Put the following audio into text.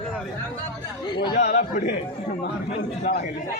ओझा आला पुढे. लागले.